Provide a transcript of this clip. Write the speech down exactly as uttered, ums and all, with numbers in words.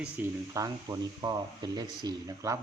ที่สี่หนึ่งครั้งตัวนี้ก็เป็นเลขสี่นะครับ